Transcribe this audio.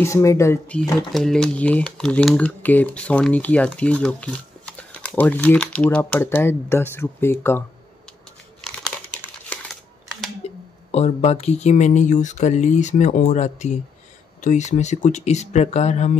इसमें डलती है पहले ये रिंग कैप, सोनी की आती है जो कि, और ये पूरा पड़ता है 10 रुपये का। और बाकी की मैंने यूज़ कर ली, इसमें और आती है। तो इसमें से कुछ इस प्रकार हम।